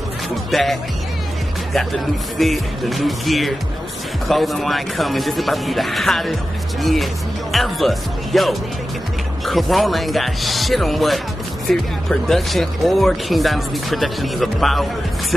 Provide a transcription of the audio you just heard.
We back. Got the new fit, the new gear, clothing line coming. This is about to be the hottest year ever. Yo, Corona ain't got shit on what Syracuse Production or King Dynasty Productions is about to